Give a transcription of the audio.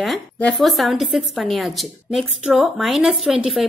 Therefore 76 பண்ணியாச்சு. Next row minus 25.